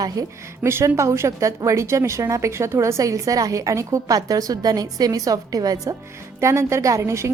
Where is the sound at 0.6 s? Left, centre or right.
Right.